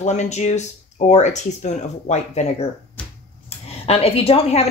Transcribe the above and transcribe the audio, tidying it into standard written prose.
Lemon juice or a teaspoon of white vinegar. If you don't have